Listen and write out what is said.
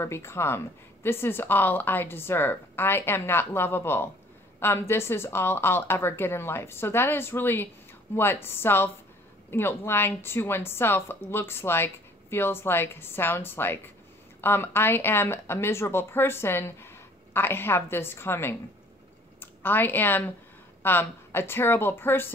Become. This is all I deserve. I am not lovable. This is all I'll ever get in life. So that is really what lying to oneself looks like, feels like, sounds like. I am a miserable person. I have this coming. I am a terrible person.